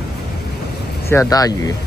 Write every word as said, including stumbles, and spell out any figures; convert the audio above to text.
下大雨。